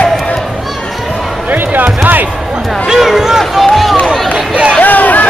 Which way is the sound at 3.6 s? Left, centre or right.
Centre.